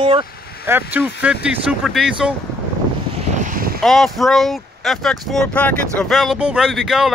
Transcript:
F-250 Super Diesel, off-road FX4 packets available, ready to go.